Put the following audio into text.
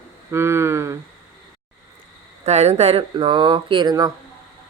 തരും തരും, നോക്കിയിരുന്നോ.